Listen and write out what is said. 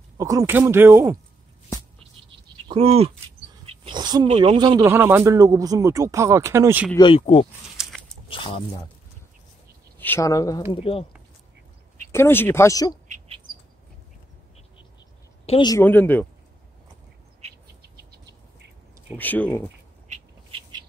아, 그럼 캐면 돼요. 그 무슨 뭐 영상들 하나 만들려고 무슨 뭐 쪽파가 캐는 시기가 있고, 참나 희한한 사람들이야. 캐는 시기 봤쇼? 캐는 시기 언젠데요? 없이요.